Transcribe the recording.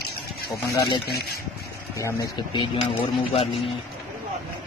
Open कर लेते हैं। ये हमने इसके पेज जो है वो रिमूव कर लिए हैं।